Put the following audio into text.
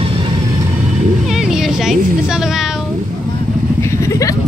En hier zijn ze dus allemaal.